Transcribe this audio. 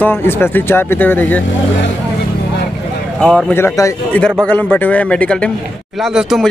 Specially चाय पीते हुए देखिए। और मुझे लगता है इधर बगल में बैठे हुए हैं मेडिकल टीम। फिलहाल दोस्तों।